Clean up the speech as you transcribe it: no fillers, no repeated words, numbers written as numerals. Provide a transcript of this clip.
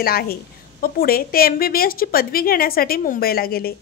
आहे व पुढे ते MBBSची पदवी घेण्यासाठी मुंबईला गेले.